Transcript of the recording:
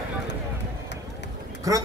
그런.